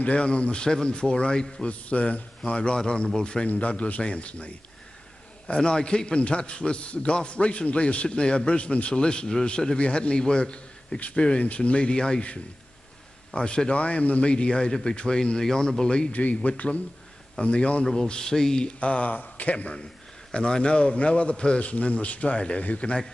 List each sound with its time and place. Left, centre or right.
0.0 s a man's voice: left
3.2 s a man's voice: left
3.4 s a man's voice: left
5.6 s a man's voice: left
13.3 s a man's voice: left
16.1 s a man's voice: left; by 18.7 s centre
18.7 s a man's voice: left
20.3 s a man's voice: left